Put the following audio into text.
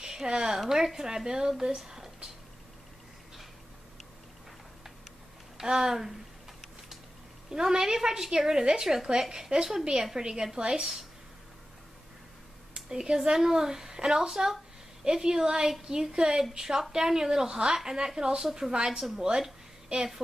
Where could I build this hut? You know, maybe if I just get rid of this real quick, this would be a pretty good place. Because then we'll, and also, if you like, you could chop down your little hut, and that could also provide some wood if